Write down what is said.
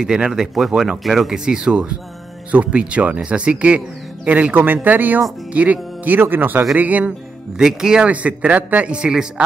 Y tener después, bueno, claro que sí, sus pichones. Así que en el comentario quiero que nos agreguen de qué ave se trata y se les ha